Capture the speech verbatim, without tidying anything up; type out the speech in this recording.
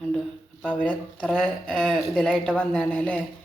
ഉണ്ട്. അപ്പോൾ അവരെത്ര ഇതിലായിട്ട് വന്നതാണ് അല്ലേ.